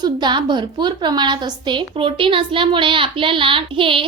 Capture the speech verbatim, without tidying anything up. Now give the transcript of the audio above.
सुद्धा भरपूर प्रमाणात असते. प्रोटीन असल्यामुळे आपल्याला हे.